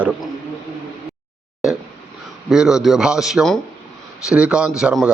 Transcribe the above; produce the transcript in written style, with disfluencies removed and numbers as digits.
వీరు ద్విభాష్యం శ్రీకాంత్ శర్మ.